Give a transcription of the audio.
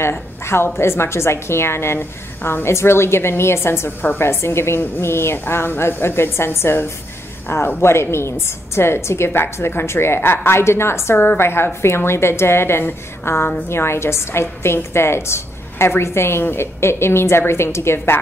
Help as much as I can, and it's really given me a sense of purpose and giving me a good sense of what it means to give back to the country. I did not serve. I have family that did, and I think that everything, it means everything to give back.